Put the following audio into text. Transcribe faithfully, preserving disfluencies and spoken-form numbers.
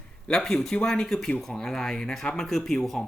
แล้วผิวที่ว่านี่คือผิวของอะไรนะครับ มันคือผิวของ